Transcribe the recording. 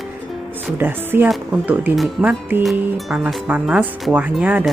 Sudah siap untuk dinikmati, panas-panas kuahnya.